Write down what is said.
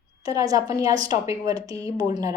तर आज आपण याच टॉपिकवरती बोलणार.